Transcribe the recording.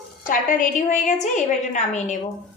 চালটা রেডি হয়ে গেছে, এবার এটা নামিয়ে নেব।